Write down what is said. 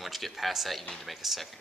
Once you get past that, you need to make a second.